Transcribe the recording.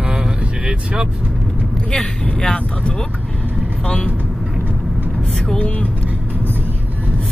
Gereedschap. Ja, dat ook. Van schoon.